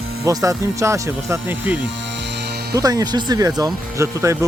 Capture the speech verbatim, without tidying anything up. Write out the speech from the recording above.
W ostatnim czasie, w ostatniej chwili. Tutaj nie wszyscy wiedzą, że tutaj był